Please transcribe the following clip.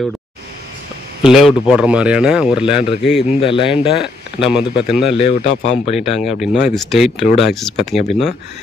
Layout போடுற மாதிரியான ஒரு லேண்ட் இருக்குது. இந்த லேண்டை நம்ம வந்து பார்த்திங்கன்னா லேஅவுட்டாக ஃபார்ம் பண்ணிட்டாங்க அப்படின்னா இது straight road access பார்த்திங்க அப்படின்னா.